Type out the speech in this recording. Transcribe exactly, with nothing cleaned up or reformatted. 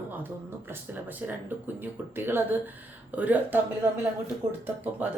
അതൊന്നും പ്രശ്നമില്ല. പക്ഷെ രണ്ട് കുഞ്ഞു കുട്ടികളത് ഒരു തമ്മിൽ തമ്മിൽ അങ്ങോട്ട് കൊടുത്തപ്പം അത്.